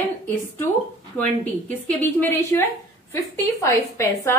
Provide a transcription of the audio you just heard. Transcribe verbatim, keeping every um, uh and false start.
Is to twenty. किसके बीच में ratio है? फिफ्टी फाइव पैसा।